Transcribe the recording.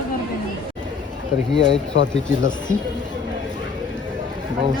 तर ही आहे स्वातीची लस्सी. बघू.